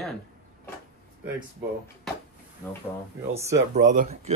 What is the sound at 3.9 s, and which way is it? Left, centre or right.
Speech, right.